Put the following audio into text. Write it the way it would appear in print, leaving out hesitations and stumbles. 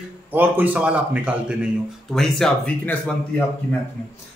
और कोई सवाल आप निकालते नहीं हो, तो वहीं से आप वीकनेस बनती है आपकी मैथ में।